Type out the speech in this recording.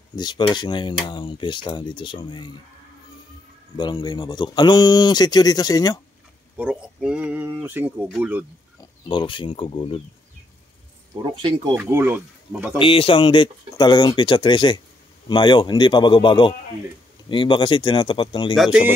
Disparas ngayon na ang piyesta dito sa may Barangay Mabato. Anong sityo dito sa inyo? Purok 5, Gulod. Purok 5 Gulod. Purok 5, Gulod, Mabato. Iisang date talagang petsa 13 Mayo, hindi pa bago-bago. Hindi. Yung iba kasi tinatapat ng linggo Dati.